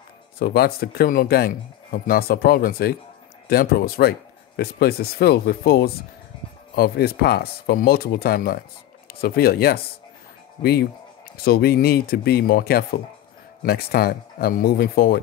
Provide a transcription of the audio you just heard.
So that's the criminal gang of Nassau Province, eh? The Emperor was right. This place is filled with foes of his past from multiple timelines. Sophia, yes. So we need to be more careful next time. I'm moving forward.